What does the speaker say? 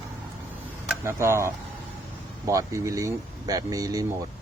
แล้วก็ บอร์ด eWeLink แบบมีรีโมท